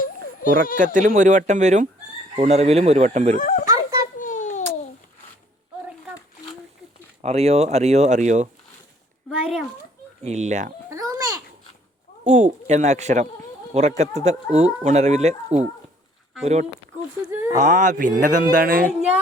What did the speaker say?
ഉറക്കത്തിലും ഒരു വട്ടം വരും, ഉണർവിലും ഒരു വട്ടം വരും. അറിയോ അറിയോ അറിയോ? വരം. ഇല്ല. ഉ എന്ന അക്ഷരം. ഉറക്കത്തത്തെ ഉ, ഉണർവിലെ ഉ. ഒരു വട്ടം. ആ, പിന്നെതെന്താണ്?